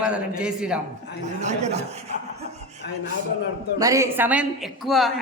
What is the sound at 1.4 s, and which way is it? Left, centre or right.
Speech, right.